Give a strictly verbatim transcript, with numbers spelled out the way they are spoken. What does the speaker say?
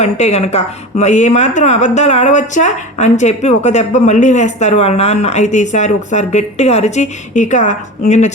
అంటే గనక ఏమాత్రం అబద్ధాలు ఆడవచ్చా అని చెప్పి ఒక దెబ్బ మళ్ళీ వేస్తారు వాళ్ళ నాన్న. అయితే ఈసారి ఒకసారి గట్టిగా అరిచి ఇక నిన్న.